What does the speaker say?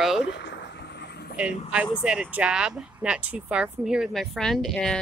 Road, and I was at a job not too far from here with my friend, and